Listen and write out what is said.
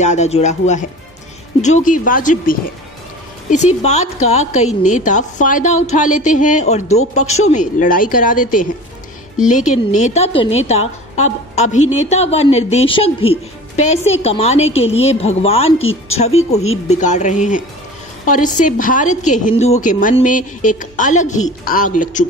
ज्यादा जुड़ा हुआ है, जो कि वाजिब भी है। इसी बात का कई नेता फायदा उठा लेते हैं और दो पक्षों में लड़ाई करा देते हैं। लेकिन नेता तो नेता, अब अभिनेता व निर्देशक भी पैसे कमाने के लिए भगवान की छवि को ही बिगाड़ रहे हैं और इससे भारत के हिंदुओं के मन में एक अलग ही आग लग चुकी।